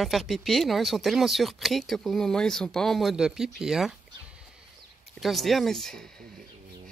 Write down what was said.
Faire pipi, non, ils sont tellement surpris que pour le moment, ils sont pas en mode pipi, hein. Ils doivent se dire, mais.